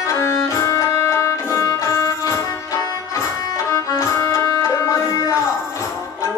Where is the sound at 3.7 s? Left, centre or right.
Left.